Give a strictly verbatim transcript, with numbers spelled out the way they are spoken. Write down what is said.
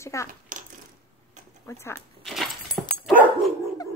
You got? What's that?